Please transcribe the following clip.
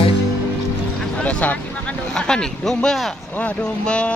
Ada sapi. Apa nih? Domba. Wah, domba.